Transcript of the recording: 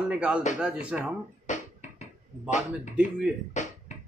निकाल देता है, जिसे हम बाद में दिव्य।